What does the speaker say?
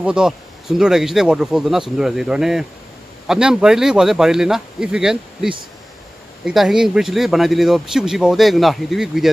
To sundor lagise de, waterfall tu na sundor ase. Etu karne apni khan parile, koa ase parile na, if you can, please, ekta hanging bridge le banai dile toh bishi khushi pabo de koina etu bi koi dia.